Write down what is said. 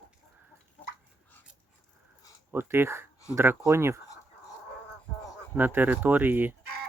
Отих драконів на території.